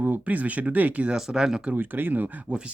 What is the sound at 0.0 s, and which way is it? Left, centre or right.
Speech, right.